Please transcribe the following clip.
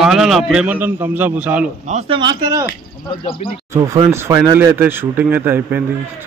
నా ప్రేమంటే Thums up చాలు. నమస్తే master. So friends, finally అయితే షూటింగ్ అయితే అయిపోయింది.